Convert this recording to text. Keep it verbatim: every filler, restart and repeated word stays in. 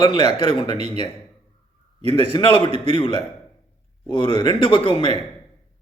நலனில் அக்கறை கொண்ட நீங்கள் இந்த சின்னாளபட்டி பிரிவில் ஒரு ரெண்டு பக்கமுமே.